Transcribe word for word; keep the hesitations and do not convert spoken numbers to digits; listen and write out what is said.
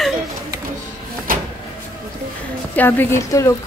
Si Abigail tulog.